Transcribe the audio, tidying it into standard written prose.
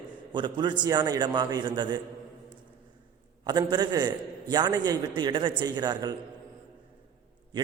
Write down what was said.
ஒரு குளிர்ச்சியான இடமாக இருந்தது. அதன் பிறகு யானையை விட்டு இடறச் செய்கிறார்கள்.